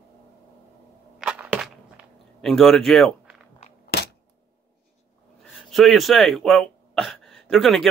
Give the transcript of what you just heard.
And go to jail. So you say, well, they're going to give